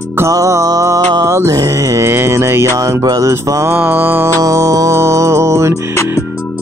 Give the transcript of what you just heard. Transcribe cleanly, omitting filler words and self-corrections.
Calling a young brother's phone.